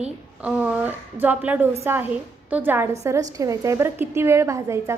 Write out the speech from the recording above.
जो आपला डोसा आहे तो जाडसरच ठेवायचा आहे. बरं, किती वेळ भाजायचा?